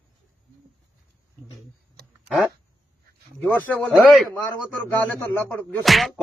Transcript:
হ্যাঁ? জোরসে বল। এই! মারবো তোর গালে তোর লাপড়, জোরসে বল।